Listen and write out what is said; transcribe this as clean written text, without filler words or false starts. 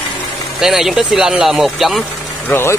Xe này dung tích xi lanh là 1.5.